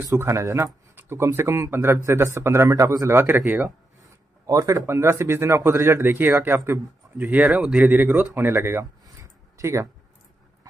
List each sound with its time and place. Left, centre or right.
0.1 s speech: right
4.5 s speech: right
9.0 s a sound: right